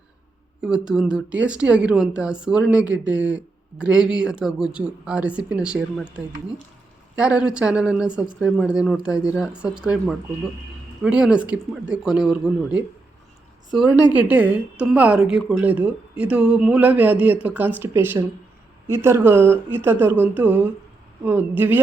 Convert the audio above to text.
ಇವತ್ತು ಒಂದು ಟೇಸ್ಟಿಯಾಗಿರುವಂಥ ಸುವರ್ಣಗೆಡ್ಡೆ ಗ್ರೇವಿ ಅಥವಾ ಗೊಜ್ಜು, ಆ ರೆಸಿಪಿನ ಶೇರ್ ಮಾಡ್ತಾಯಿದ್ದೀನಿ. ಯಾರ್ಯಾರು ಚಾನಲನ್ನು ಸಬ್ಸ್ಕ್ರೈಬ್ ಮಾಡದೆ ನೋಡ್ತಾ ಇದ್ದೀರಾ, ಸಬ್ಸ್ಕ್ರೈಬ್ ಮಾಡಿಕೊಂಡು ವಿಡಿಯೋನ ಸ್ಕಿಪ್ ಮಾಡದೆ ಕೊನೆವರೆಗೂ ನೋಡಿ. ಸುವರ್ಣಗೆಡ್ಡೆ ತುಂಬ ಆರೋಗ್ಯಕ್ಕೆ ಒಳ್ಳೆಯದು. ಇದು ಮೂಲವ್ಯಾಧಿ ಅಥವಾ ಕಾನ್ಸ್ಟಿಪೇಷನ್ ಈ ಥರದವ್ರಿಗಂತೂ ದಿವ್ಯ.